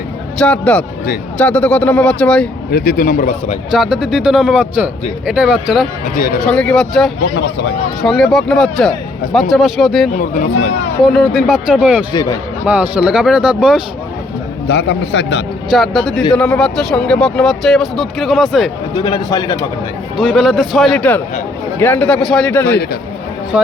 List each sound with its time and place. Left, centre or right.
0.3 s speech: centre
2.6 s a man's voice: left
3.7 s speech: centre
7.3 s a man's voice: left
8.0 s speech: centre
12.1 s a man's voice: centre
12.6 s speech: centre
14.7 s a man's voice: left
15.7 s speech: centre
18.9 s a man's voice: centre
20.1 s a man's voice: centre